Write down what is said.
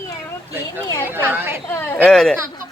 เมื่อกี้เนี่ย เออเนี่ย